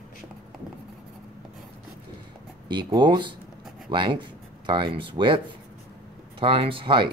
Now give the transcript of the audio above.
Equals length times width times height.